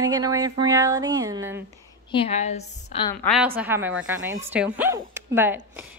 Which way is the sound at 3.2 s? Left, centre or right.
Centre.